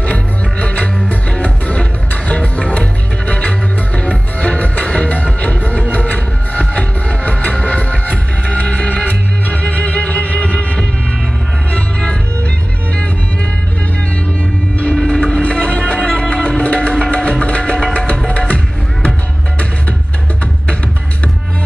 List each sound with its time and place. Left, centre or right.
0.0 s music: left
15.0 s music: centre